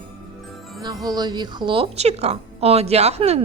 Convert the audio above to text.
На голові хлопчика одягнений.